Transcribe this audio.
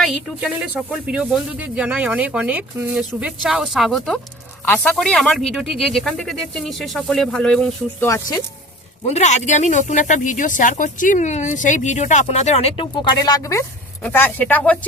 YouTube চ্যানেলে সকল প্রিয় বন্ধুদের জানাই অনেক অনেক শুভেচ্ছা ও স্বাগত। আশা করি আমার ভিডিওটি যে যেখান থেকে দেখছেন নিশ্চয়ই সকলে ভালো এবং সুস্থ আছেন। বন্ধুরা, আজকে আমি নতুন একটা ভিডিও শেয়ার করছি। সেই ভিডিওটা আপনাদের অনেকটা উপকারে লাগবে। তা সেটা হচ্ছে।